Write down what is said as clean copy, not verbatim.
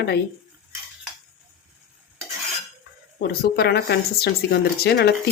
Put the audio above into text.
Tie ஒரு சூப்பரான கன்சிஸ்டன்சிக்கு வந்துருச்சு. நல்லா.